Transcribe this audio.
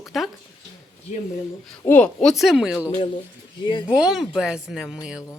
Так? Є мило. О, оце мило. Мило. Є. Бомбезне мило.